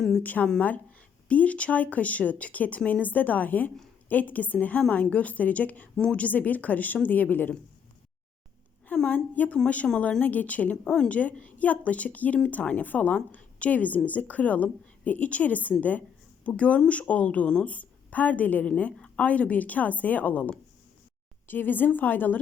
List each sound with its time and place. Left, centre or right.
0.2 s speech: left
4.8 s a woman's voice: centre
6.0 s a woman's voice: centre
6.2 s speech: left
9.0 s a woman's voice: left
10.8 s speech: centre
11.1 s a woman's voice: left